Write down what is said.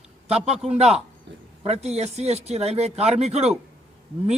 తప్పకుండా ప్రతి SC ST railway కార్మికుడు మీ.